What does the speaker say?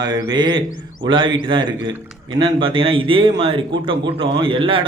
உலாவிட்டு தான் இருக்குது. என்னன்னு பார்த்தீங்கன்னா, இதே மாதிரி கூட்டம் கூட்டம் எல்லா.